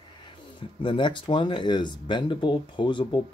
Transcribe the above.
The next one is Bendable Posable